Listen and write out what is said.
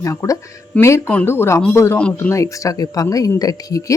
கூட மேற்கொண்டு ஒரு 50 ரூபா மட்டும்தான் எக்ஸ்ட்ரா கேட்பாங்க இந்த டீக்கு.